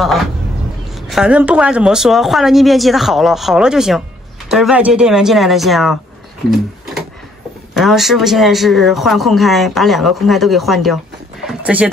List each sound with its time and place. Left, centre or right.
0.9 s speech: centre
6.5 s a sound: centre
7.7 s speech: centre